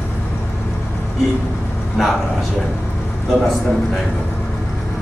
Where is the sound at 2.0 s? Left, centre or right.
Centre.